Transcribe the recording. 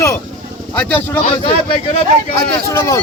2300 টাকা বলেছে। 2300 টাকা।